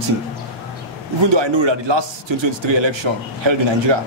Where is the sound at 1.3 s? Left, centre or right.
Right.